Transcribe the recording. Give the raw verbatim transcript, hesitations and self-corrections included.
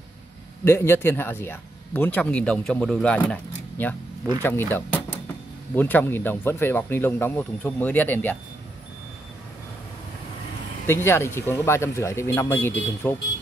Đệ nhất thiên hạ rẻ, bốn trăm nghìn đồng cho một đôi loa như này nhá, bốn trăm nghìn đồng. bốn trăm nghìn đồng vẫn phải bọc ni lông đóng vào thùng xốp mới đét đèn đẹp. Tính ra thì chỉ còn có ba trăm rưỡi, tại vì năm mươi nghìn tiền thùng xốp.